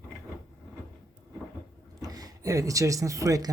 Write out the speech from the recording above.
Evet, içerisine su ekleme.